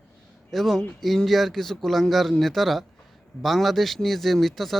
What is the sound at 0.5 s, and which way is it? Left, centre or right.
A man's voice, centre.